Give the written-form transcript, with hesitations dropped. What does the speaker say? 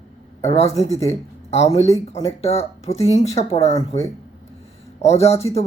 রাজনীতিতে আওয়ামী লীগ অনেকটা প্রতিহিংসা পরায়ণ হয়ে অযাচিত।